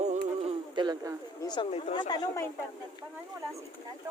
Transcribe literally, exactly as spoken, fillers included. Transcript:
Mm, talaga. Minsan may transaction. Ang tanong, may internet pa. Ngayon wala signal.